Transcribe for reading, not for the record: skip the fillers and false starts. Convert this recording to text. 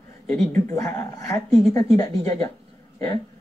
Jadi hati kita tidak dijajah, ya.